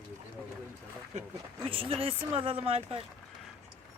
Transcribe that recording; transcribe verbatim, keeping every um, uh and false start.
Üçlü resim alalım Alper.